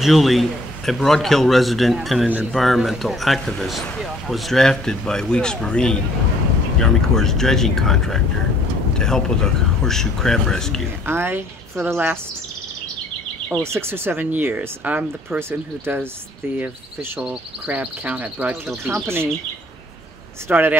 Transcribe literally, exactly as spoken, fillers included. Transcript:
Julie, a Broadkill resident and an environmental activist, was drafted by Weeks Marine, the Army Corps' dredging contractor, to help with a horseshoe crab rescue. I, for the last, oh, six or seven years, I'm the person who does the official crab count at Broadkill Beach. The company started